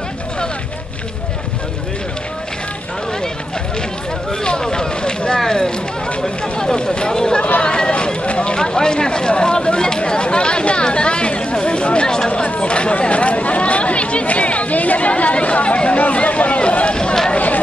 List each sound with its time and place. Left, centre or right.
4.3 s a sound: left
5.5 s speech: left
7.6 s a sound: left
8.3 s vehicle: left
8.5 s chatter: left
12.4 s speech: left